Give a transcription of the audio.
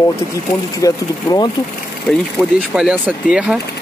Volta aqui quando tiver tudo pronto, pra gente poder espalhar essa terra.